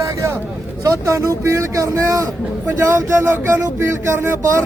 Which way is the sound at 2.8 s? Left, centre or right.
Right.